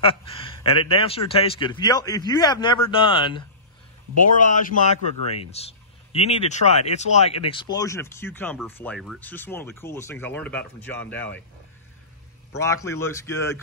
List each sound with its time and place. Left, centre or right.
0.0 s speech: centre
12.5 s speech: centre